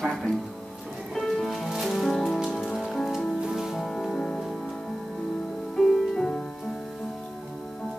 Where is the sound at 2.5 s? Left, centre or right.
Centre.